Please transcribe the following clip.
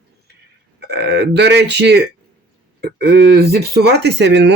До речі, зіпсуватися він